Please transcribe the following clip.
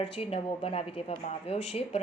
ખર્ચી નવો બનાવી દેવામાં આવ્યો છે.